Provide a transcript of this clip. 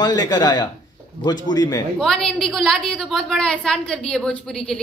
कौन लेकर आया भोजपुरी में? कौन हिंदी को ला दिए तो बहुत बड़ा एहसान कर दिए भोजपुरी के लिए।